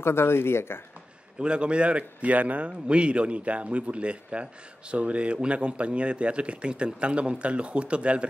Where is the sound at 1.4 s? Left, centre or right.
Right.